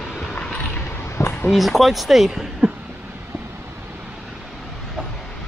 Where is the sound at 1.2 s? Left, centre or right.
Left.